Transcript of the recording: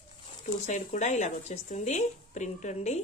Two side కూడా ఇలాగ వచ్చేస్తుంది ప్రింట్ అండి.